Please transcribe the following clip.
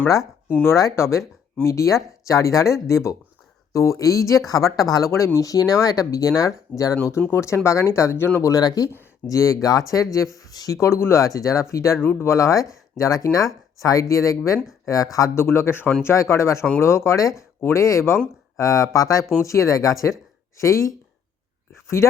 আমরা পুনরায় টবের মিডিয়ার চারিধারে দেব। তো এই যে খাবারটা ভালো করে মিশিয়ে নেওয়া, এটা বিগিনার যারা নতুন করছেন বাগানি তাদের জন্য বলে রাখি যে গাছের যে শিকড়গুলো আছে, যারা ফিডার রুট বলা হয়, যারা কিনা সাইড দিয়ে দেখবেন খাদ্যগুলোকে সঞ্চয় করে বা সংগ্রহ করে এবং পাতায় পৌঁছিয়ে দেয় গাছের, সেই ফিডার।